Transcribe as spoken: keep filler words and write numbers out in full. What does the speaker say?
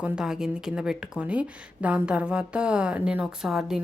తాగింది కింద పెట్టుకొని. దాని తర్వాత నేను ఒకసారి దీన్ని.